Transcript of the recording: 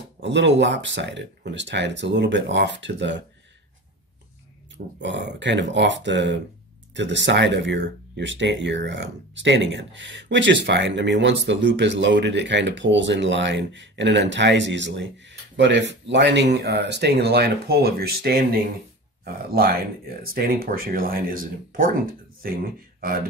a little lopsided when it's tied. It's a little bit off to the kind of off to the side of your standing end, which is fine. I mean, once the loop is loaded, it kind of pulls in line and it unties easily. But if staying in the line of pull of your standing line, standing portion of your line is an important thing,